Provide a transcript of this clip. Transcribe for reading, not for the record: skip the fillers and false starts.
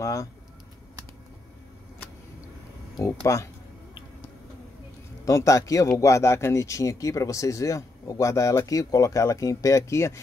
Lá. Opa. Então tá aqui, eu vou guardar a canetinha aqui pra vocês verem. Vou guardar ela aqui, colocar ela aqui em pé aqui.